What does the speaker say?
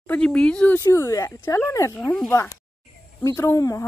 પછી બીજું શું યાર, ચાલો ને રમવા. મિત્રો, હું.